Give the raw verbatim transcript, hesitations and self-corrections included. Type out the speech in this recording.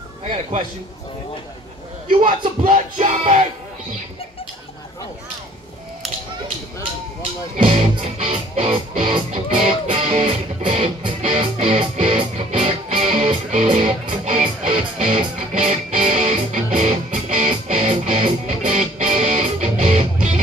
I got a question. You want some blood, Chopper?